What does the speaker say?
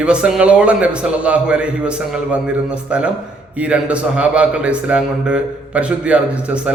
ദിവസങ്ങളോളം നബി സല്ലല്ലാഹു അലൈഹി വസല്ലം വന്നിരുന്ന സ്ഥലം ഈ രണ്ട് സ്വഹാബാക്കളുടെ ഇസ്ലാം കൊണ്ട് പരിശുദ്ധി ആർജിച്ച സ്ഥലം.